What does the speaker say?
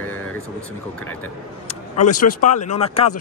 Risoluzioni concrete. Alle sue spalle, non a caso,